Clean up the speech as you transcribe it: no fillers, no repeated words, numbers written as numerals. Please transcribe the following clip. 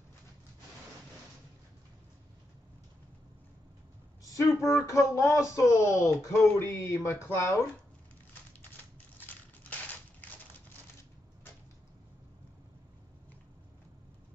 Super Colossal Cody McLeod.